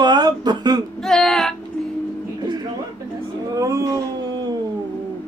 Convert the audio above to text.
Up. You just throw up and that's it. Oh.